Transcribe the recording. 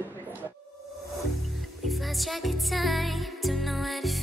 We've lost track of time, don't know how to.